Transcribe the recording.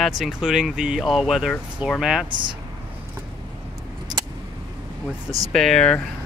That's including the all-weather floor mats with the spare.